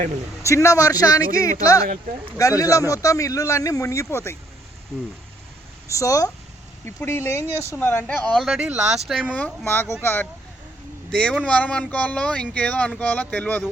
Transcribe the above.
చిన్న వర్షానికి ఇట్లా గల్లీలో మొత్తం ఇల్లులన్నీ మునిగిపోతాయి. సో ఇప్పుడు వీళ్ళు ఏం చేస్తున్నారంటే, already last time మాకు ఒక దేవుని వరం అనుకోవాలో ఇంకేదో అనుకోవాలో తెలియదు.